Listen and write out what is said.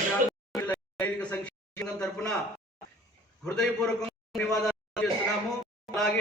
గ్రామ సంక్షేమ తరపున హృదయపూర్వకంగా ధన్యవాదాలు చేస్తున్నాము. అలాగే.